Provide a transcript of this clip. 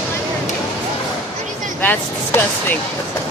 That's disgusting.